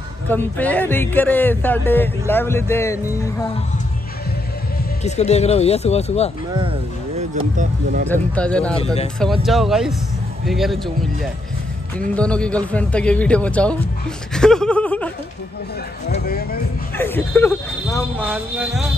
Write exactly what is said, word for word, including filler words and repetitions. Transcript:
Compare ही करे साडे level दे नी। हाँ किसको देख रहे हो भैया सुबह सुबह? मैं ये जनता जनार्दन, जनता जनार्दन समझ जाओ गाइस, ये कह रहे जो मिल जाए। इन दोनों की गर्लफ्रेंड तक ये वीडियो पहुंचाओ। मैं मारूंगा ना।